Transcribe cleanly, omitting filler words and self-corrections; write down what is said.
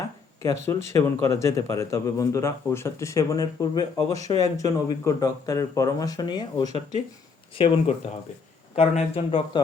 Capsule সেবন করা যেতে পারে। তবে বন্ধুরা, ঔষধটি সেবনের পূর্বে অবশ্যই একজন অভিজ্ঞ ডক্টরের পরামর্শ নিয়ে ঔষধটি সেবন করতে হবে, কারণ একজন ডক্টর।